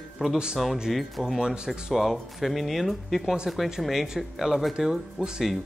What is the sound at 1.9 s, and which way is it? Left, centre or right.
Speech, centre.